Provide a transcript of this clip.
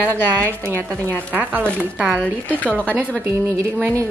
Guys, ternyata kalau di Itali tuh colokannya seperti ini. Jadi kemarin nih.